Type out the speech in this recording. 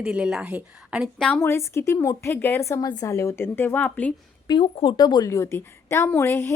दिलेला आहे आणि त्यामुळेच किती मोठे गैरसमज झाले होते आणि तेव्हा आपली पिहू खोटं बोलली होती. त्यामुळे हे.